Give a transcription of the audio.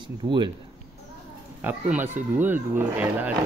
Dual. Apa maksud dual? Dual ialah